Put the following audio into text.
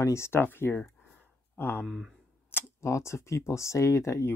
Funny stuff here. Lots of people say that you